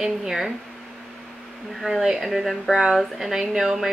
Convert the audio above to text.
In here and highlight under them brows, and I know my